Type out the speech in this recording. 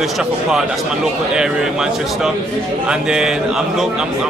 Trafford Park, that's my local area in Manchester. And then I'm